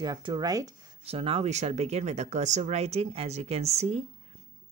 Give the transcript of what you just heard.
You have to write. So now we shall begin with the cursive writing. As you can see,